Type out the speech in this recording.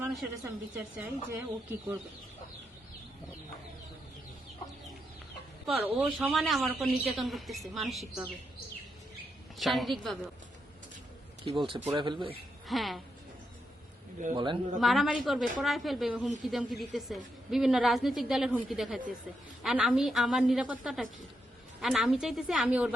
মানুষের কাছে আমি বিচার চাই যে ও কি করবে। পর ও সমানে আমার উপর নির্যাতন করতেছে মানসিকভাবে, শারীরিকভাবে। কি বলছে, পোড়ায় ফেলবে? হ্যাঁ। বলেন। মারামারি করবে, পড়ায় ফেলবে, হুমকি ধমকি দিতেছে, বিভিন্ন রাজনৈতিক দলের হুমকি দেখাইতেছে। এন্ড আমি আমার নিরাপত্তাটা কি? এন্ড আমি চাইতেছি আমি ওর।